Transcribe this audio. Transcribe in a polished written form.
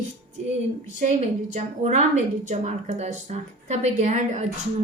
şey vereceğim, oran vereceğim arkadaşlar. Tabii ki her açının.